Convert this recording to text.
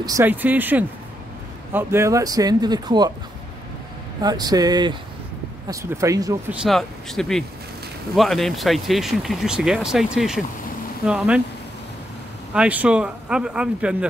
Citation up there, that's the end of the court. That's where the fines office that used to be. What a name, citation, because you used to get a citation. You know what I mean? Aye, so I've been.